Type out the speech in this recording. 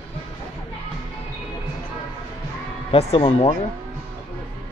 Pestle and mortar?